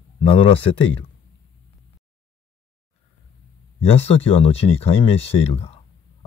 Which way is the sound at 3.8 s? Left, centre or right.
Centre.